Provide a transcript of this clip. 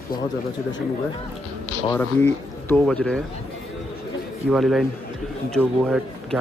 बहुत ज़्यादा अच्छे दर्शन हो गए। और अभी 2 बज रहे हैं। ये वाली लाइन जो वो है।